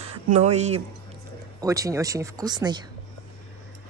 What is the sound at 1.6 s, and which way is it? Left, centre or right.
Speech, centre.